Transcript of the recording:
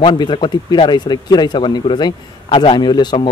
मनभित्र कति पीडा रहेछ र के रहेछ भन्ने कुरो चाहिँ आज हामीहरूले सम्भव।